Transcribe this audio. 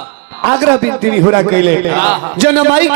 आग्रह विनती निहोरा कैले जनमाई।